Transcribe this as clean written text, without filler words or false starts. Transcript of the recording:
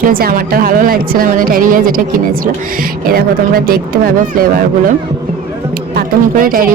যে আমারটা ভালো লাগছে না, মানে টেডি বিয়ার যেটা কিনেছিল। এ দেখো তোমরা দেখতে পাবে ফ্লেভারগুলো। পাকামি করে টেডি।